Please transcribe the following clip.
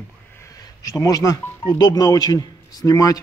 Что можно удобно очень снимать.